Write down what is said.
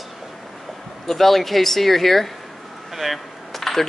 Lavelle and KC are here. Hi there. They're